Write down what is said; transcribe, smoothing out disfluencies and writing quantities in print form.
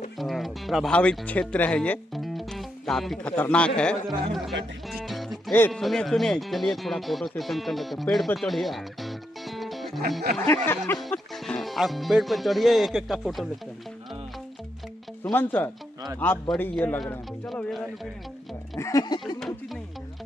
प्रभावित क्षेत्र है, ये काफी खतरनाक है। ए सुनिए सुनिए, चलिए थोड़ा फोटो सेशन कर लेते हैं। पेड़ पर चढ़िए आप पेड़ पर चढ़िए, एक एक का फोटो लेते हैं। सुमन सर आप बड़ी ये लग रहे हैं भैया। चलो।